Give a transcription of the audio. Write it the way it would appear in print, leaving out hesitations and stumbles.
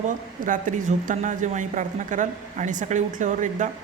रात्री झोपताना जेव्हा ही प्रार्थना कराल आणि सकाळी उठल्यावर एकदा.